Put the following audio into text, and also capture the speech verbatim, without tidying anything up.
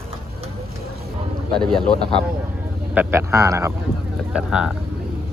ป้ายทะเบียนรถนะครับ แปดแปดห้า นะครับ แปดแปดห้า